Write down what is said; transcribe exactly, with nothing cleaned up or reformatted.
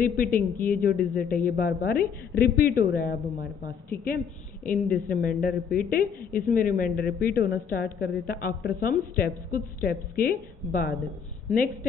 Repeating की ये जो डिजिट है ये बार बार रिपीट हो रहा है अब हमारे पास, ठीक है। In this remainder repeat, इसमें रिमाइंडर रिपीट होना स्टार्ट कर देता after some steps, कुछ स्टेप्स के बाद। नेक्स्ट।